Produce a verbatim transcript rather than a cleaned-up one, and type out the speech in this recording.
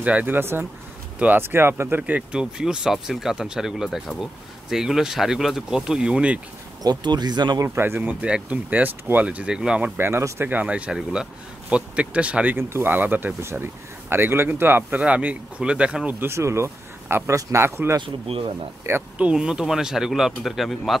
জাহিদুল হাসান। তো আজকে আপনাদেরকে একটু pure soft silk কাতান শাড়িগুলো দেখাবো, যে এগুলো শাড়িগুলো যে কত ইউনিক, কত রিজনেবল প্রাইসের মধ্যে একদম বেস্ট কোয়ালিটি, যেগুলো আমার বেনারস থেকে আনা এই শাড়িগুলো। প্রত্যেকটা শাড়ি কিন্তু আলাদা টাইপের শাড়ি। আর এগুলো কিন্তু আপনারা, আমি খুলে দেখানোর উদ্দেশ্য হলো আপনারা না খুললে আসলে বোঝা যায় না, এত উন্নত মানের শাড়িগুলো আপনাদেরকে আমি মাত্র।